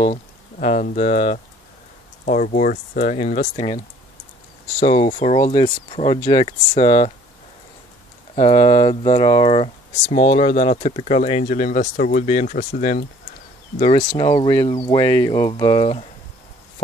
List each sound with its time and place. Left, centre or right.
0.0 s speech: left
4.8 s speech: left
8.4 s speech: left
13.7 s speech: left